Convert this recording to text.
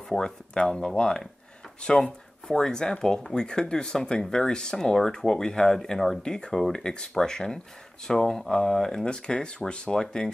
Forth down the line. So, for example, we could do something very similar to what we had in our decode expression. So in this case, we're selecting